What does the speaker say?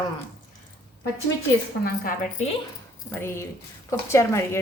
పచ్చిమిర్చి వేసుకున్నాం కాబట్టి మరి పప్పుచారు మరిగే.